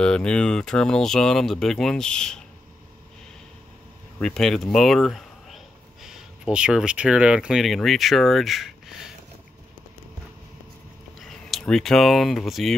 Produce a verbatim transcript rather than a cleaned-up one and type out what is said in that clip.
Uh, new terminals on them, the big ones. Repainted the motor. Full service teardown, cleaning and recharge. Reconed with the